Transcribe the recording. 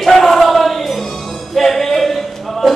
क्षमा बाबानी।